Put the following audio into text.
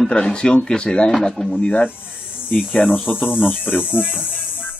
Contradicción que se da en la comunidad y que a nosotros nos preocupa.